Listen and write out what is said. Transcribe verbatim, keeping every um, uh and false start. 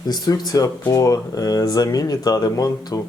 Інструкція по е, заміні та ремонту.